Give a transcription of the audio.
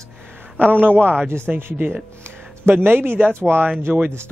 I don't know why, I just think she did. But maybe that's why I enjoyed the story.